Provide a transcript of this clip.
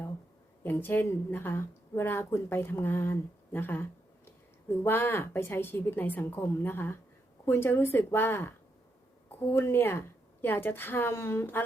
อย่างเช่นนะคะ เวลาคุณไปทำงานนะคะ หรือว่าไปใช้ชีวิตในสังคมนะคะ คุณจะรู้สึกว่า คุณเนี่ยอยากจะทำอะ